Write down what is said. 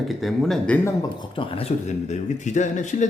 때문에 냉난방 걱정 안 하셔도 됩니다. 여기 디자인은 실내.